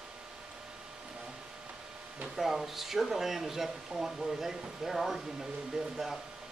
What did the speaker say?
You know, because Sugar Land is at the point where they're arguing a little bit about.